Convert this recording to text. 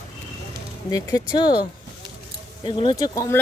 দেখেছো? এগুলো হচ্ছে কমলা।